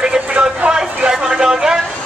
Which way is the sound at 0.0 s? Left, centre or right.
Centre.